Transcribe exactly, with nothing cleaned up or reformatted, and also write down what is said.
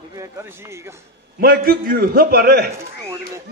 Mai kükyu hapare.